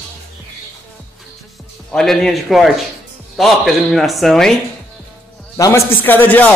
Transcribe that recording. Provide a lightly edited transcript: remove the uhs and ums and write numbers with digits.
Olha a linha de corte. Top a iluminação, hein? Dá umas piscadas de alto.